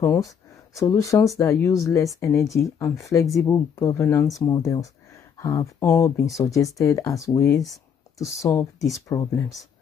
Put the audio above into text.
Solutions that use less energy and flexible governance models have all been suggested as ways to solve these problems.